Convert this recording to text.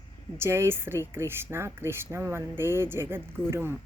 జై శ్రీకృష్ణ. కృష్ణం వందే జగద్గురుం.